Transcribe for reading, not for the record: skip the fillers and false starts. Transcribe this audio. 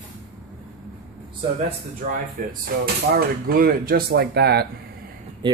So that's the dry fit. So if I were to glue it just like that, it